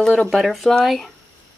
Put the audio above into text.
A little butterfly.